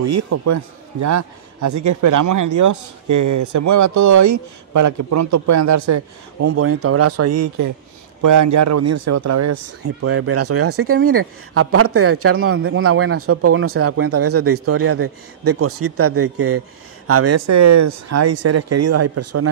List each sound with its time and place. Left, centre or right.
0.0 s speech: right